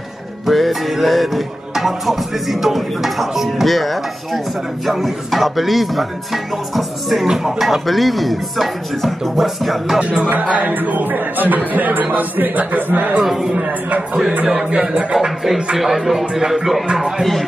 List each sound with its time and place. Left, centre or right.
0.5 s speech: centre
7.2 s speech: centre
9.9 s a man's voice: right
10.7 s speech: right
13.2 s a man's voice: centre
13.7 s a man's voice: right
14.7 s speech: right
15.1 s a man's voice: centre
17.2 s speech: centre